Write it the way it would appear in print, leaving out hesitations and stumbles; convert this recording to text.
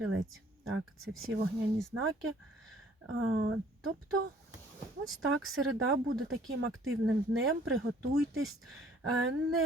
Стрілець. Так, це всі вогняні знаки. Тобто, ось так, середа буде таким активним днем. Приготуйтесь. Не